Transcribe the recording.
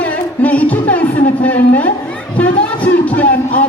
Ve 2F sınıflarını Feda Türkiye'm.